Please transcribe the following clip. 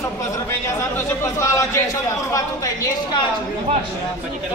Pozdrowienia za to, że pozwala dzieciom, kurwa, tutaj mieszkać. No właśnie.